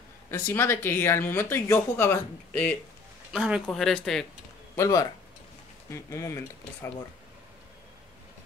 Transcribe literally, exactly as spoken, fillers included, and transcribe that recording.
Encima de que al momento yo jugaba... Eh, déjame coger este... Vuelvo ahora. Un, un momento, por favor.